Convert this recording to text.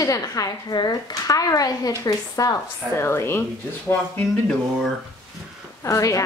Didn't hide her. Kyrah hid herself, silly. You just walked in the door. Oh yeah.